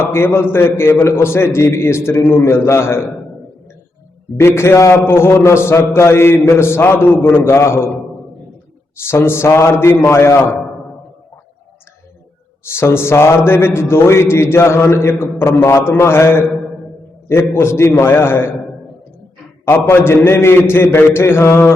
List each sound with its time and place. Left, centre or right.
0.0 s a man's voice: left
4.4 s a man's voice: left
9.0 s a man's voice: left
12.6 s a man's voice: left
19.6 s a man's voice: left